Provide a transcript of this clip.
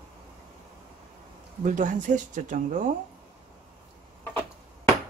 물도 한 3수저 정도.